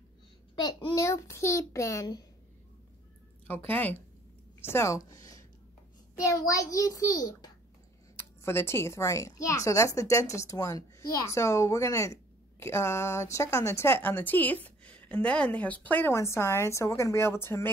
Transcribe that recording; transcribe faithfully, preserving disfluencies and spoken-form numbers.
But no teeth in. Okay. So. Then what you keep? For the teeth, right? Yeah. So that's the dentist one. Yeah. So we're gonna uh, check on the te on the teeth, and then there's Play-Doh inside, so we're gonna be able to make.